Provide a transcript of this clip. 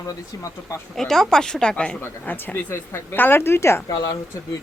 আমরা দিচ্ছি মাত্র 500 টাকা। এটাও 500 টাকায়। 500 টাকা। আচ্ছা, ফ্রি সাইজ থাকবে। কালার দুইটা? কালার হচ্ছে দুইটা।